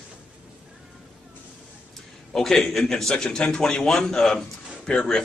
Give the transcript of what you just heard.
Okay, in section 1021, paragraph